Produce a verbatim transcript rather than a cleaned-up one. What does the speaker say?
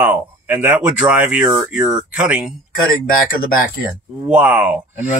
And that would drive your, your cutting. Cutting back of the back end. Wow. And run.